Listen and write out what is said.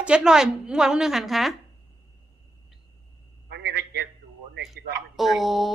700 งวดหนึ่งหั่นคะ มันมีแต่ 70 เนี่ย คิดว่ามัน โอ้